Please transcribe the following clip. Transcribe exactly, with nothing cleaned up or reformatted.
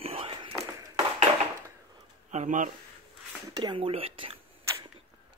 Armar el triángulo este.